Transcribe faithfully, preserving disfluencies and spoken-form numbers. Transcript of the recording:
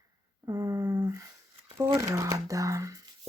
М, Порада.